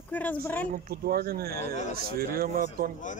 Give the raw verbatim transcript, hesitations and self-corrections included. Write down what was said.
Разбрали. Има подлагани свири, ама то.